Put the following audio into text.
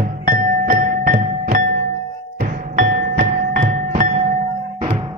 (no speech)